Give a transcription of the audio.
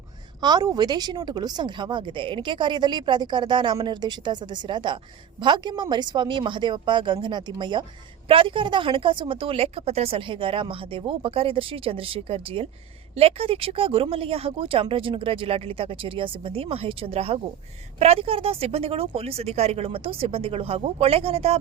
6 ವಿದೇಶಿ ನೋಟುಗಳು ಸಂಗ್ರಹವಾಗಿದೆ. ಎಣಿಕೆ ಕಾರ್ಯದಲ್ಲಿ ಪ್ರಾಧಿಕಾರದ ನಾಮನಿರ್ದೇಶಿತ ಸದಸ್ಯರಾದ ಭಾಗ್ಯಮ್ಮ ಮರಿಸ್ವಾಮಿ, ಮಹದೇವಪ್ಪ, ಗಂಗನಾ ತಿಮ್ಮಯ್ಯ, ಪ್ರಾಧಿಕಾರದ ಹಣಕಾಸು ಮತ್ತು ಲೆಕ್ಕಪತ್ರ ಸಲಹೆಗಾರ ಮಹದೇವು, ಉಪಕಾರ್ಯದರ್ಶಿ ಚಂದ್ರಶೇಖರ್ ಜಿಎಲ್, ಲೆಕ್ಕಾಧೀಕ್ಷಕ ಗುರುಮಲ್ಲಯ್ಯ ಹಾಗೂ ಚಾಮರಾಜನಗರ ಜಿಲ್ಲಾಡಳಿತ ಕಚೇರಿಯ ಸಿಬ್ಬಂದಿ ಮಹೇಶ್ ಚಂದ್ರ ಹಾಗೂ ಪ್ರಾಧಿಕಾರದ ಸಿಬ್ಬಂದಿಗಳು, ಪೊಲೀಸ್ ಅಧಿಕಾರಿಗಳು ಮತ್ತು ಸಿಬ್ಬಂದಿಗಳು ಹಾಗೂ ಕೊಳ್ಳೇಗಾಲದ.